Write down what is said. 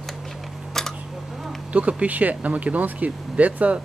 Тука пише на македонски: деца.